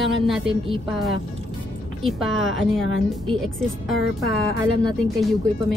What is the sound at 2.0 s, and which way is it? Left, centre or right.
Speech, centre.